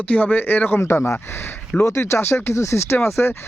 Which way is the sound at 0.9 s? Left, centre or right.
Left.